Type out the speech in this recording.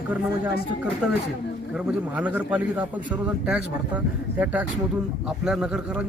करणं म्हणजे आमचं कर्तव्यच आहे. खरं म्हणजे महानगरपालिकेत आपण सर्वजण टॅक्स भरता, त्या टॅक्समधून आपल्या नगरकरांच्या.